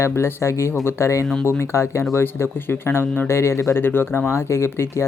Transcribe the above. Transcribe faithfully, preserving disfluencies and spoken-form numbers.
Bless ಆಗಿ ಹೋಗುತ್ತಾರೆ. ಇನ್ನು ಭೂಮಿಕಾ ಆಕೆ ಅನುಭವಿಸಿದ ಖುಷಿಯ ಕ್ಷಣವನ್ನು ಡೈರಿಯಲ್ಲಿ ಬರೆದಿಡುವ ಕ್ರಮ. ಆಕೆಗೆ ಪ್ರೀತಿಯಾದ.